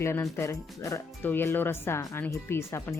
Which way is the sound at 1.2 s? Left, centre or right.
Left.